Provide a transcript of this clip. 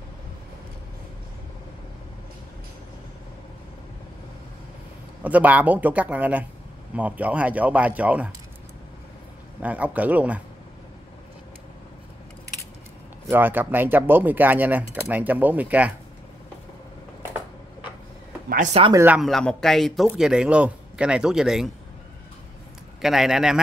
Nó tới 3-4 chỗ cắt nè anh em. Một chỗ, hai chỗ, ba chỗ nè. Ốc cử luôn nè. Rồi cặp này 140k nha anh em, cặp này 140k. Mã 65 là một cây tuốt dây điện luôn. Cái này tuốt dây điện. Cái này nè anh em.